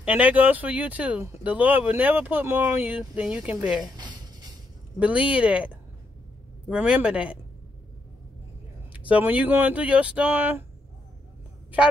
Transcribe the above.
And that goes for you too. The Lord will never put more on you than you can bear. Believe that. Remember that. So when you're going through your storm, try